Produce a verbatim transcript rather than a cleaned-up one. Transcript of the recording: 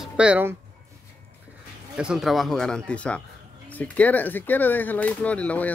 Pero es un trabajo garantizado. Si quiere, si quiere déjalo ahí, Flor, y lo voy a